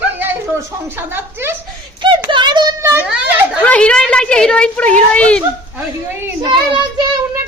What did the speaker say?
সংসার যাচ্ছিস, কি দারুণ লাগছে, পুরো হিরোইন লাগছে, হিরোইন, পুরো হিরোইন। সেই লাগছে।